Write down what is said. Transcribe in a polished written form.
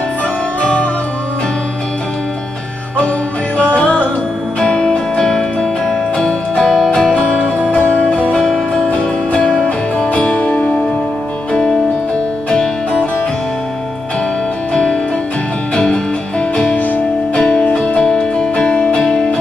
Only one.